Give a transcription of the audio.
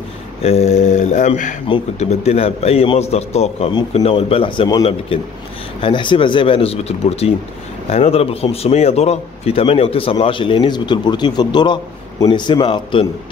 القمح، ممكن تبدلها بأي مصدر طاقة، ممكن نوى البلح زي ما قلنا قبل كده. هنحسبها إزاي بقى نسبة البروتين؟ هنضرب ال 500 ذرة في 8.9 اللي هي نسبة البروتين في الذرة، ونقسمها على الطن.